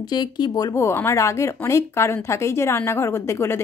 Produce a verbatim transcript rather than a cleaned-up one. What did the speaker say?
যে কি বলবো, আমার রাগের অনেক কারণ থাকে। এই যে রান্নাঘর করতে গেলে।